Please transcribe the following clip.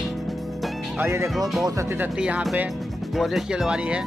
और ये देखो बहुत सस्ती सस्ती यहाँ पे गोदरेज की अलमारी है।